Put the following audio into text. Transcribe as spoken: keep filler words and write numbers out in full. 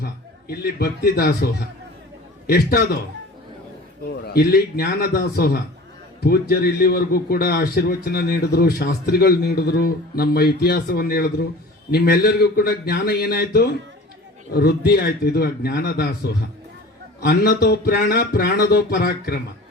ಇಲ್ಲಿ ಭಕ್ತಿ ದಾಸೋಹ. ಎಷ್ಟಾದೋ? ಇಲ್ಲಿ ಜ್ಞಾನ ದಾಸೋಹ. ಪೂಜ್ಯರು ಇಲ್ಲಿವರೆಗೂ ಕೂಡ ಆಶೀರ್ವಚನ ನೀಡಿದ್ರು, ಶಾಸ್ತ್ರಿಗಳು ನೀಡಿದ್ರು, ನಮ್ಮ ಇತಿಹಾಸವನ್ನು ಹೇಳಿದ್ರು. ನಿಮ್ಮೆಲ್ಲರಿಗೂ ಕೂಡ ಜ್ಞಾನ ಏನಾಯ್ತು? ವೃದ್ಧಿ ಆಯ್ತು. ಇದು ಜ್ಞಾನ ದಾಸೋಹ. ಅನ್ನತೋ ಪ್ರಾಣ, ಪ್ರಾಣದೋ ಪರಾಕ್ರಮ.